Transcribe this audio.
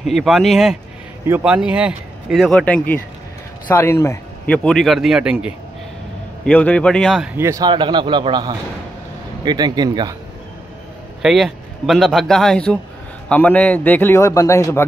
ये पानी है, ये पानी है, ये देखो टंकी सारी इनमें, ये पूरी कर दी है टंकी, ये उधर ही पड़ी। हाँ ये सारा ढकना खुला पड़ा। हाँ ये टंकी इनका सही है। बंदा भग गया। हाँ हिसू हमने देख ली हो, बंदा हिसू भग।